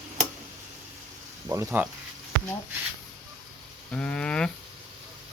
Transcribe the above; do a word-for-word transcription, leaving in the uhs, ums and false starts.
บ่หรือทอด หมก อืม